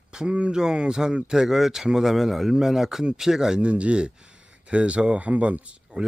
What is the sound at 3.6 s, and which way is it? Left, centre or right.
Speech, right.